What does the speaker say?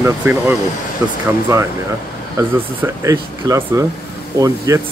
110 Euro. Das kann sein, ja. Also das ist ja echt klasse. Und jetzt